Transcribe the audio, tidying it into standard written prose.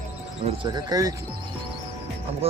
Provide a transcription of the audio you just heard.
മേടിച്ചൊക്കെ കഴിക്കും. നമുക്ക്.